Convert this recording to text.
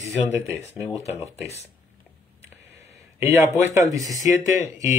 De test, me gustan los test. Ella apuesta al 17 y